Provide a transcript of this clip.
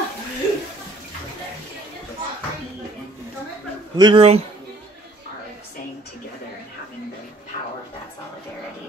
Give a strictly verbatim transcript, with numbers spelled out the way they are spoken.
Living room. Are saying together and having the power of that solidarity.